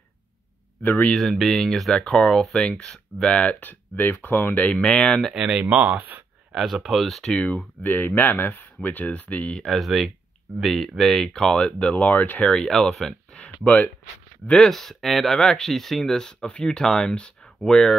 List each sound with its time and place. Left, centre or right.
1.1 s speech: centre
3.3 s speech: left
4.8 s speech: centre
5.3 s speech: centre
5.7 s speech: right
6.5 s speech: centre
7.3 s speech: left
9.7 s speech: centre; by 12.4 s left
12.4 s speech: centre
14.7 s speech: centre